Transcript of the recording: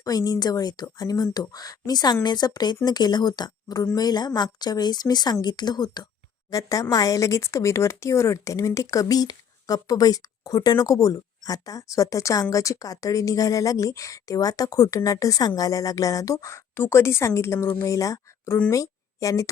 वहिनींजवळ येतो आणि म्हणतो, मी सांगण्याचा प्रयत्न केला होता मृण्मयीला, मागच्या वेळेस मी सांगितलं होतं. आता माया लगेच कबीरवरती ओरडते आणि म्हणते, कबीर गप्प बैस, खोटं नको बोलू. आता स्वतःच्या अंगाची कातडी निघायला लागली तेव्हा आता खोटं नाटं सांगायला लागला ना तू. तू कधी सांगितलं मृण्मयीला? मृण्मयी याने.